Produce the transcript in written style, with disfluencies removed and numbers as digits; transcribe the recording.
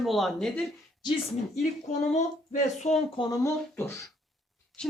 Olan nedir? Cismin ilk konumu ve son konumudur. Şimdi